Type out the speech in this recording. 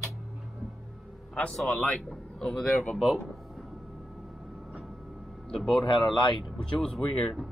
I saw a light over there of a boat. The boat had a light, which it was weird.